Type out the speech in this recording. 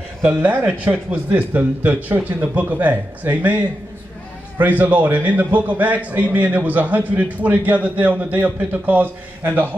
The latter church was this, the church in the book of Acts. Amen. Praise the Lord. And in the book of Acts, amen, there was 120 gathered there on the day of Pentecost, and the